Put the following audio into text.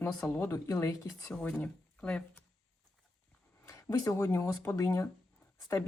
Насолоду і легкість сьогодні. Лев. Ви сьогодні господиня.